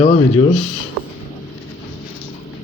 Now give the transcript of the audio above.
Devam ediyoruz.